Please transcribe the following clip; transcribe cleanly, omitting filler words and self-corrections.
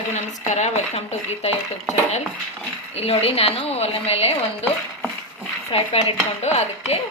ನಮಸ್ಕಾರ, welcome to Geetha YouTube channel. ಇಲ್ಲಿ ನೋಡಿ, ನಾನು ಒಲೆ ಮೇಲೆ ಒಂದು ಫ್ರೈ ಪ್ಯಾನ್ ಇಟ್ಕೊಂಡು ಅದಕ್ಕೆ